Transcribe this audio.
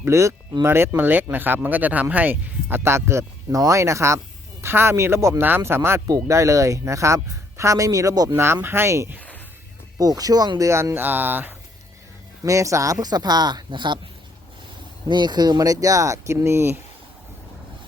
ลึกเมล็ดมันเล็กนะครับ มันก็จะทำให้อัตราเกิดน้อยนะครับ ถ้ามีระบบน้ำสามารถปลูกได้เลยนะครับ ถ้าไม่มีระบบน้ำให้ ปลูกช่วงเดือน เมษาพฤษภานะครับ นี่คือเมล็ดหญ้ากินนี